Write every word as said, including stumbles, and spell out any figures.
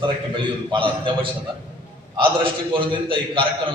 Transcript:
ಎತ್ತರಕ್ಕೆ ಬೆಳೆಯುವುದು ಬಹಳ ಅತ್ಯವಶ್ಯಕ. ಆ ದೃಷ್ಟಿಕೋನದಿಂದ ಈ ಕಾರ್ಯಕ್ರಮ.